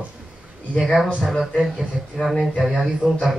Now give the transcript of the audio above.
Y llegamos al hotel y efectivamente había habido un torneo.